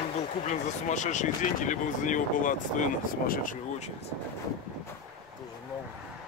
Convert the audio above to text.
Он был куплен за сумасшедшие деньги, либо за него была отстояна сумасшедшая очередь. Тоже новый.